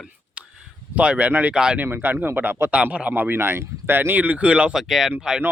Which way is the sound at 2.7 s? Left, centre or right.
Right.